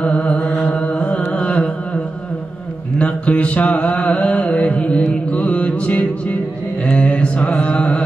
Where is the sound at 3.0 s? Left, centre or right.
Left.